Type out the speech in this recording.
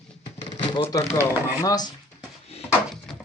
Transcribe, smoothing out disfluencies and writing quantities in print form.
Отака вона у нас.